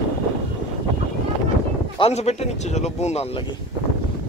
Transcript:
अंश बेटे नीचे चलो, बूंद आने लगी।